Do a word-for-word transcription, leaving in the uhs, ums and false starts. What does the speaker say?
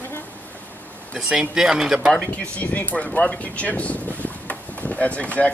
The same thing. I mean, the barbecue seasoning for the barbecue chips. That's exactly.